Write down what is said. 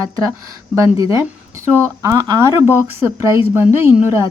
ಮಾತ್ರ ಬಂದಿದೆ. ಸೊ ಆ 6 ಬಾಕ್ಸ್ ಪ್ರೈಸ್ ಬಂದು 200.